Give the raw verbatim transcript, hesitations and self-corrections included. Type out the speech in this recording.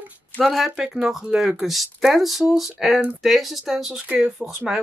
Dan heb ik nog leuke stencils. En deze stencils kun je volgens mij